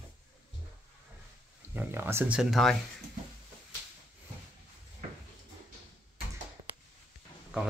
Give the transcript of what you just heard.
Nhỏ nhỏ xinh xinh thôi. Còn.